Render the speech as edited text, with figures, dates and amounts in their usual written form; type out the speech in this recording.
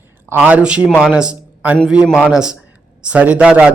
Arushi Manas, Anvi Manas, Saritha.